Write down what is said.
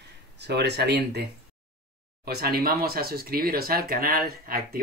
Sobresaliente. Os animamos a suscribiros al canal, activar